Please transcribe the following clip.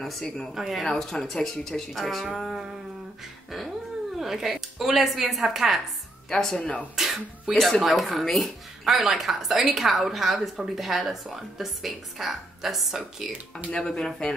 No signal. Oh, yeah. And I was trying to text you, text you, text you. Okay. All lesbians have cats. That's a no. We don't like cats. It's a no for me. I don't like cats. The only cat I would have is probably the hairless one, the Sphynx cat. That's so cute. I've never been a fan.